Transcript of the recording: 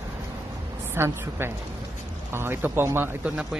Saint-Tropez. Ito na po.